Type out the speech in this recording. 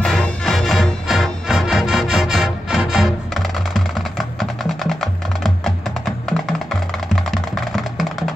(no speech)